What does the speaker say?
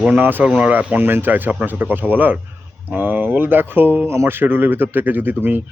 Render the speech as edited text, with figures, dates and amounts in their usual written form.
না স্যার, ওনারা অ্যাপয়েন্টমেন্ট চাইছে আপনার সাথে কথা বলার। বলে দেখো আমার শিডিউলের ভিতর থেকে যদি তুমি